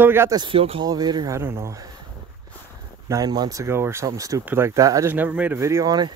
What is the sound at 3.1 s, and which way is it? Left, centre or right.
Speech, centre.